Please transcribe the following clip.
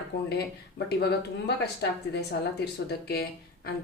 ಮಾಡಿಕೊಂಡೆ, ಬಟ್ ಇವಾಗ ತುಂಬ ಕಷ್ಟ ಆಗ್ತಿದೆ ಸಾಲ ತೀರಿಸೋದಕ್ಕೆ ಅಂತ.